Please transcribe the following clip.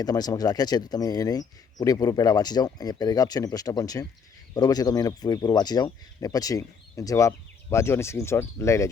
તમારી સમક્ષ રાખ્યા છે, તો તમે એને પૂરેપૂરું પહેલાં વાંચી જાઓ. અહીંયા પેરેગ્રાફ છે અને પ્રશ્ન પણ છે, બરોબર છે? તમે એને પૂરેપૂરું વાંચી જાઓ ને પછી જવાબ વાંચો અને સ્ક્રીનશોટ લઈ લેજો.